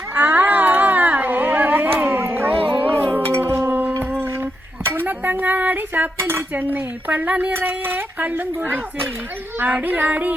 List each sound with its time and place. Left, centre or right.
0.1 s a sound: right
2.0 s music: right
3.2 s a sound: right
6.5 s speech: right
7.5 s speech: right
9.8 s speech: right